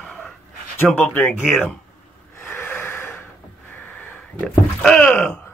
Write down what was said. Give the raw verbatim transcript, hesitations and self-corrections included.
Jump up there and get him. Yeah. Ugh.